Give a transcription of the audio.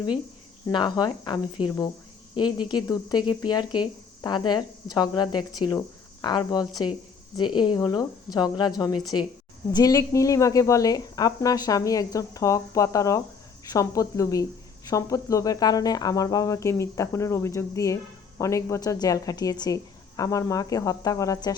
না হয় আমি ফিরব। এইদিকে দূর থেকে পিয়ারকে তাদের ঝগড়া দেখছিল আর বলছে যে এই হলো ঝগড়া জমেছে। ঝিলিক নীলিমাকে বলে, আপনার স্বামী একজন ঠক, প্রতারক, সম্পদ লোভী। সম্পদ লোভের কারণে আমার বাবাকে মিথ্যা খুনের অভিযোগ দিয়ে অনেক বছর জেল খাটিয়েছে। আমার মাকে হত্যা করার চেষ্টা।